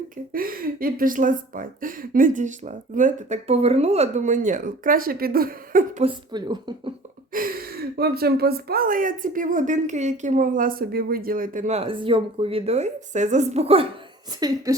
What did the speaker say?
І пішла спати. Не дійшла. Знаєте, так повернула, думаю, ні, краще піду посплю. В общем, поспала я ці півгодинки, які могла собі виділити на зйомку відео, і все, заспокоїлася і пішла.